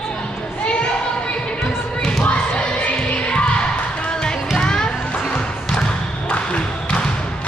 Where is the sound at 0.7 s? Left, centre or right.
Left.